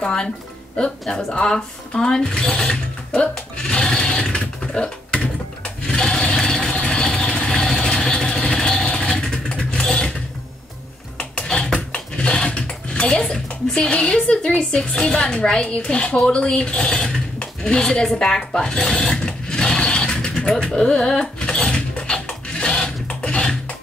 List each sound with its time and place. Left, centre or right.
0.0 s speech: centre
1.1 s mechanisms: centre
6.3 s vehicle: centre
11.1 s a sound: centre
13.8 s a woman's voice: centre
19.8 s sewing machine: centre